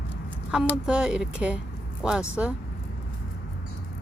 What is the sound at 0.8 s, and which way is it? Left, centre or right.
Speech, centre.